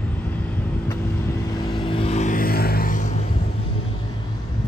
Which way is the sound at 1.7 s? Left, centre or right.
Left.